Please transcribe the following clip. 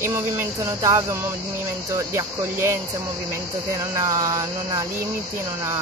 Il movimento NoTav è un movimento di accoglienza, un movimento che non ha limiti, non ha